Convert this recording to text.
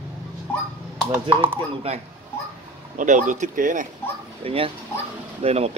Và riêng cái kiện lụp này nó đều được thiết kế này đây nhé. Đây là một.